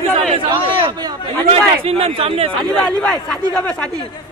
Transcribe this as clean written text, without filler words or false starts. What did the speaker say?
अली भाई, jasmine ma'am सामने। अली भाई, अली भाई, शादी कब है शादी?